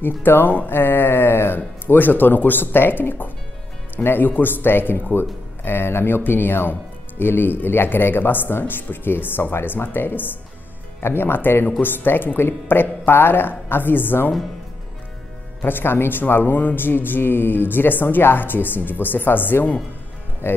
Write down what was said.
Então, hoje eu estou no curso técnico, né? E o curso técnico, na minha opinião, ele agrega bastante, porque são várias matérias. A minha matéria no curso técnico, ele prepara a visão praticamente no aluno de direção de arte, assim, de você fazer